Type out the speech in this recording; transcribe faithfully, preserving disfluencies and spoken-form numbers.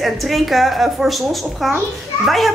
En drinken uh, voor zonsopgang. Wij hebben